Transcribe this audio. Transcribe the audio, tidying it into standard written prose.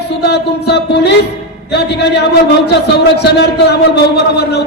सुद्धा तुमचा पोलीस त्या ठिकाणी अमोल भाऊच्या संरक्षणार्थ अमोल भाऊ बरोबर नव्हता.